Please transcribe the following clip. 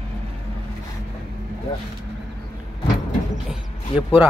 ये पूरा।